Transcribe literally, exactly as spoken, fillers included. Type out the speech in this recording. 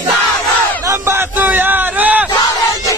ನಮ್ಮ ಬಾಸು ಯಾರು?